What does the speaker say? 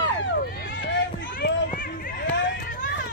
There we go, 2-8.